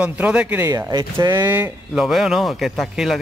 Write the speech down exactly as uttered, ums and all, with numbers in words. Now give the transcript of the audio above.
Control de cría. Este lo veo, ¿no? Que está aquí la